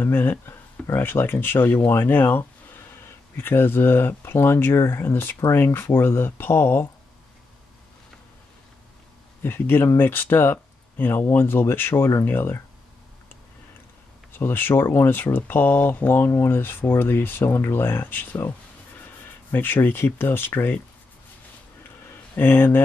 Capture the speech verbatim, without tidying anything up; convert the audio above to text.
A minute, or actually I can show you why now, because the plunger and the spring for the pawl, if you get them mixed up, you know, one's a little bit shorter than the other. So the short one is for the pawl, long one is for the cylinder latch. So make sure you keep those straight. And that.